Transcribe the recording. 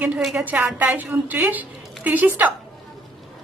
হয়ে গেছে, 28, 29, 30, স্টপ।